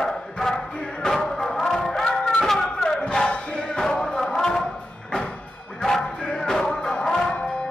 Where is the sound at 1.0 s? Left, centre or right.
Centre.